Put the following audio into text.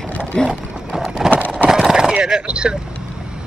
Hold da, er det altså.